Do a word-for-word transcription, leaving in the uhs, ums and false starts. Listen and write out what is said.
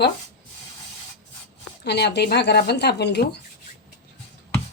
आणि आता ही भाकर आपण थापून घेऊ.